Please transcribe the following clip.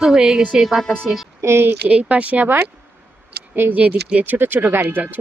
হয়ে গেছে এই বাতাসে। এই পাশে আবার এই যে এদিক দিয়ে ছোট ছোট গাড়ি যায়।